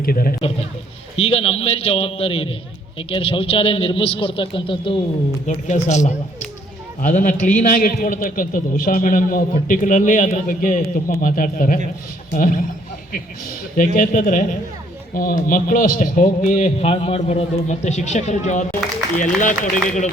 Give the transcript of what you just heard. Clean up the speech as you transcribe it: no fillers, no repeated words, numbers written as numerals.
ಹಾಕಿದ್ದಾರೆ. ಈಗ ನಮ್ಮ ಮೇಲೆ ಜವಾಬ್ದಾರಿ ಇದೆ. ಯಾಕೆಂದರೆ ಶೌಚಾಲಯ ನಿರ್ಮಿಸ್ಕೊಡ್ತಕ್ಕಂಥದ್ದು ದೊಡ್ಡ ಕೆಲಸ ಅಲ್ಲ, ಅದನ್ನು ಕ್ಲೀನಾಗಿ ಇಟ್ಕೊಳ್ತಕ್ಕಂಥದ್ದು. ಉಷಾ ಮೇಡಮ್ ಪರ್ಟಿಕ್ಯುಲರ್ಲಿ ಅದ್ರ ಬಗ್ಗೆ ತುಂಬ ಮಾತಾಡ್ತಾರೆ. ಯಾಕೆ ಅಂತಂದರೆ ಮಕ್ಕಳು ಅಷ್ಟೇ, ಹೋಗಿ ಹಾಳು ಮಾಡಿ ಬರೋದು ಮತ್ತು ಶಿಕ್ಷಕರ ಜವಾಬ್ದಾರಿ. ಈ ಎಲ್ಲ ಕೊಡುಗೆಗಳು.